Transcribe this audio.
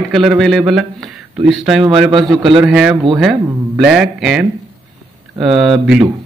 Colour available है। तो इस टाइम हमारे पास जो कलर है वो है black and blue.